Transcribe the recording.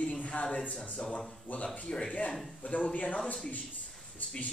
Habits and so on will appear again, but there will be another species. The species.